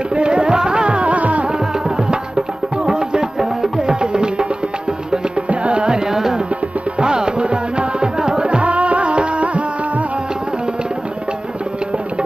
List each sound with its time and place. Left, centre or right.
0.1 s music: right
1.5 s music: centre
7.0 s music: right